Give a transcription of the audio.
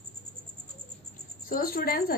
So students,